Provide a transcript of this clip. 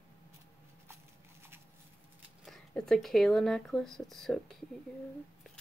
It's a Kayla necklace. It's so cute.